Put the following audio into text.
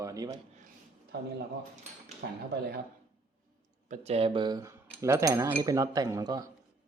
นี้ไว้ เท่านี้เราก็ขันเข้าไปเลยครับ ประแจเบอร์ แล้วแต่นะ อันนี้เป็นน็อตแต่งมันก็